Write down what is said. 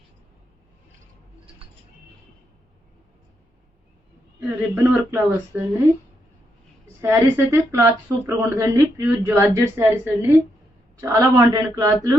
Ribbon work లాగా వస్తుంది. శారీస్ అయితే క్లాత్ సూపర్గా ఉంటుందండి. ప్యూర్ జార్జెట్ శారీస్ అండి, చాలా బాగుంటాయండి క్లాత్లు.